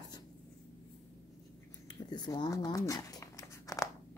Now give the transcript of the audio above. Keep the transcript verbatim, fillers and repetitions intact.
With his long, long neck.